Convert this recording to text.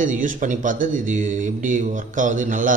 இது யூஸ் பண்ணி பார்த்தது இது எப்படி ஒர்க் ஆகுது, நல்லா.